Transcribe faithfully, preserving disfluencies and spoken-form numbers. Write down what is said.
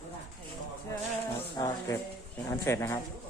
ครับก็เก็บเป็นอันเสร็จนะครับ